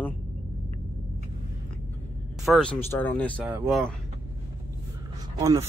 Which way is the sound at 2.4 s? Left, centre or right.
Centre.